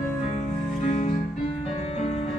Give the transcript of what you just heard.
(no speech)